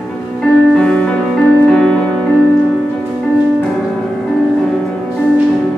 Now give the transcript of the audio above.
(no speech)